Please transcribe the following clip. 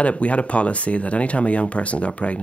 We had a policy that any time a young person got pregnant,